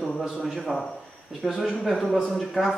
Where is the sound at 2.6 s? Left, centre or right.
Centre.